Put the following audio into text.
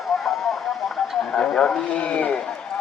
เดี๋ยวนี้